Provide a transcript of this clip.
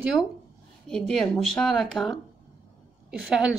يدير مشاركة، يفعل.